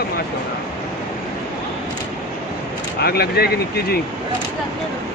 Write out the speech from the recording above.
माशाल्लाह। आग लग जाएगी निक्की जी।